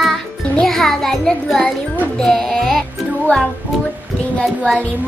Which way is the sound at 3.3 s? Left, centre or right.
Centre.